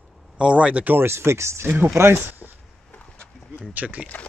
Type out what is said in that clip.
Alright, the car is fixed. Оправи се. Чакай.